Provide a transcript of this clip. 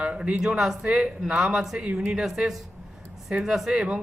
Reason আছে, নাম আছে, ইউনিট আছে, সেলস আছে এবং।